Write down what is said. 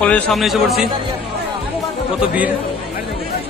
কলেজের সামনে এসে পড়ছি, কত ভিড়।